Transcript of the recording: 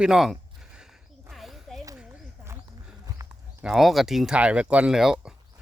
พี่น้อง ทิ้งถ่ายอยู่ไสมื้อวันที่ 30 เอากระทิ้งถ่ายไว้ก่อนแล้ว